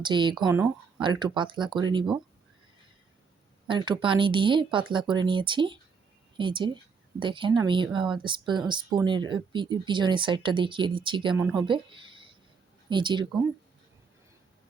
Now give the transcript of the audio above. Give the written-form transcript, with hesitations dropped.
যে ঘন, আর একটু পাতলা করে নিব। আর একটু পানি দিয়ে পাতলা করে নিয়েছি। এই যে দেখেন, আমি স্পুনের পিছনের সাইডটা দেখিয়ে দিচ্ছি কেমন হবে। এই যেরকম।